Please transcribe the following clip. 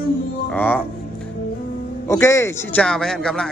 Đó. Ok, xin chào và hẹn gặp lại.